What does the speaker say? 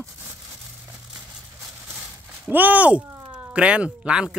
វ៉ូក្រែនឡាន។